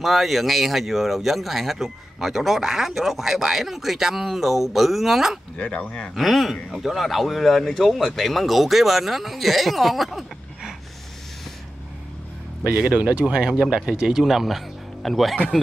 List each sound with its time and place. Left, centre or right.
0.0 s speech: centre
5.7 s speech: centre
6.1 s speech: centre
12.9 s speech: right; by 15.3 s centre